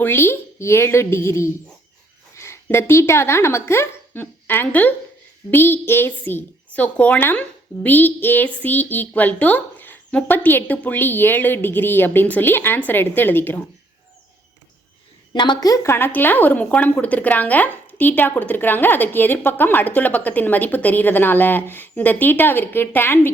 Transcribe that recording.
7 degree. இந்த theta தான் நமக்கு angle BAC. So கோணம் BAC equal to 38.7 degree அப்படின்னு சொல்லி ஆன்சர் எடுத்து எழுதிக்கிறோம். நமக்கு கணக்கில் ஒரு முக்கோணம் கொடுத்துருக்குறாங்க, தீட்டா கொடுத்துருக்குறாங்க. அதற்கு எதிர்ப்பக்கம் அடுத்துள்ள பக்கத்தின் மதிப்பு தெரிகிறதுனால இந்த தீட்டாவிற்கு டேன்.